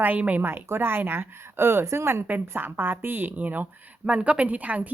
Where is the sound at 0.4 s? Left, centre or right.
Right.